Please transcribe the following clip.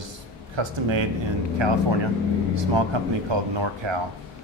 Custom made in California, a small company called NorCal.